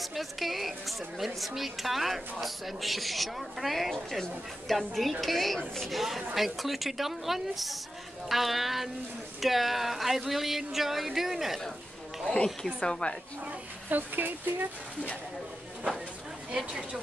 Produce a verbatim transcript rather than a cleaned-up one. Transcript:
Christmas cakes and mincemeat tarts and shortbread and Dundee cake and clootie dumplings, and uh, I really enjoy doing it. Thank you so much. Okay, dear. Yeah.